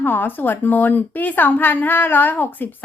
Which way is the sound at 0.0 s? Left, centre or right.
Left.